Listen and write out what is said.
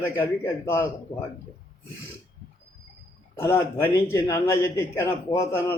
కవి కవితా సౌభాగ్యం. అలా ధ్వనించి నన్నయ్య తిక్కన పోతన.